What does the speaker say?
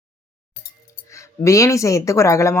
பிரியாணி செய்யறதுக்கு ஒரு அகலமான